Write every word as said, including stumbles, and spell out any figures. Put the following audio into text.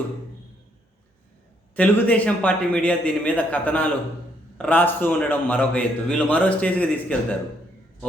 Telugu Desam party media దీని మీద కథనాలు రాస్తూ ఉండడం మరొక ఎత్తు. వీళ్ళు మరో స్టేజ్కి తీసుకెళ్తారు.